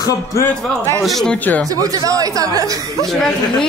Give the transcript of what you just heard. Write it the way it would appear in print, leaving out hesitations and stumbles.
Gebeurt wel. Oh, een snoetje. Ze moeten wel eten hebben. Ze werd